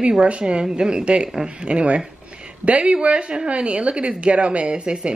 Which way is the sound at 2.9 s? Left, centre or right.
Right.